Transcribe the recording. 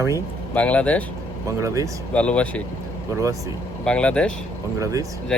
আমি বাংলাদেশ বাংলাদেশ ভালোবাসি। ভালোবাসি। বাংলাদেশ বাংলাদেশ।